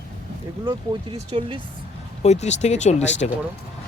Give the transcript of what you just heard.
এগুলো 35-40। 35 থেকে 40 টাকা। বড়।